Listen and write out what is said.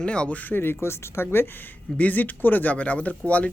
অবশ্যই রিকোয়েস্ট থাকবে, ভিজিট করে যাবেন। আমাদের কোয়ালিটি।